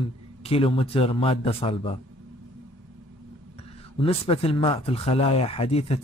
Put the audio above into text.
كيلومتر مادة صلبة. ونسبة الماء في الخلايا حديثة.